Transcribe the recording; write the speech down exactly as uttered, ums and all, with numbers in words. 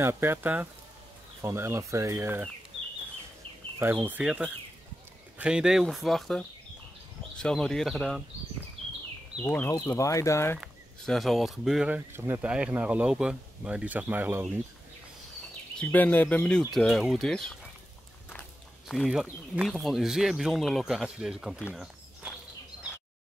Aperta van de L M V vijfhonderdveertig. Ik heb geen idee hoe we verwachten. Zelf nooit eerder gedaan. Ik hoor een hoop lawaai daar, dus daar zal wat gebeuren. Ik zag net de eigenaar al lopen, maar die zag mij geloof ik niet. Dus ik ben, ben benieuwd uh, hoe het is. Het is in ieder geval een zeer bijzondere locatie, deze kantina.